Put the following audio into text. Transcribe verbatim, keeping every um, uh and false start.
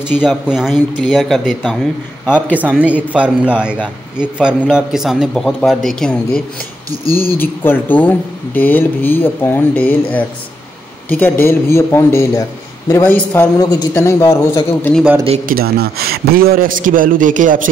चीज़ आपको यहाँ ही क्लियर कर देता हूँ। आपके सामने एक फार्मूला आएगा, एक फार्मूला आपके सामने बहुत बार देखे होंगे कि E is equal to del V upon del X, ठीक है, del V upon del X। मेरे भाई इस फार्मूले को जितनी बार हो सके उतनी बार देख के जाना। वी और एक्स की वैल्यू देके आपसे।